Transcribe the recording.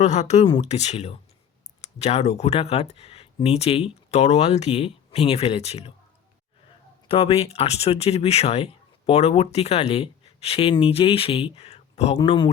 ধাতুর মূর্তি ছিল, যা রঘু ডাকাত নিজেই তরোয়াল দিয়ে ভেঙে ফেলেছিল। তবে আশ্চর্যের বিষয়, পরবর্তীকালে সে নিজেই সেই ভগ্ন।